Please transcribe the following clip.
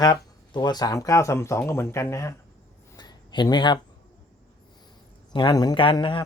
ครับ ตัว3932ก็เหมือนกันนะฮะ เห็นไหมครับ งานเหมือนกันนะครับ